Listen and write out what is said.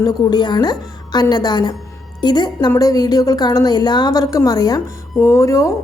ഒന്നുകൂടിയാണ് അന്നദാനം. ഇത് നമ്മുടെ വീഡിയോകൾ കാണുന്ന എല്ലാവർക്കും അറിയാം. ഓരോ